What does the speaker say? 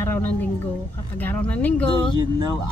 Araw ng linggo. Kapag araw ng linggo, Do you know?